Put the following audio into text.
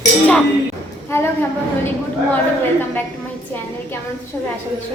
Hello family, good morning, welcome back to my channel. কেমন আছো সবাই? আশা করছি।